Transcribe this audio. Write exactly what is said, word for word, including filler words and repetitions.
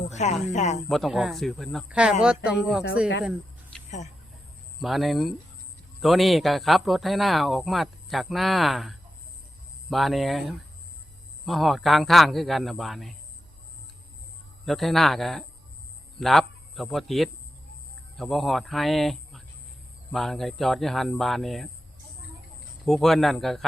ค่ะค่ะ บ่ต้องออกสื่อเพิ่นเนาะ ค่ะบ่ต้องออกสื่อเพิ่น ค่ะ บาในตัวนี้ก็ขับรถให้หน้าออกมาจากหน้า บาเนี่ยมาหอดกลางทางคือกันนะบาเนี่ยรถให้หน้าก็ดับก็บ่ติดก็บ่หอดให้บานก็จอดอยู่หันบานเนี่ยผู้เพิ่นนั่นก็